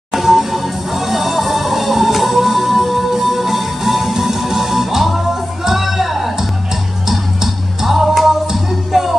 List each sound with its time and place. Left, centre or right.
0.1 s music: centre